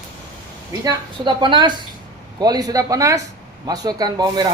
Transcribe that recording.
Minyak sudah panas, kuali sudah panas, masukkan bawang merah.